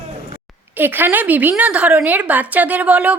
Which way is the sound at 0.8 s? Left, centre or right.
Right.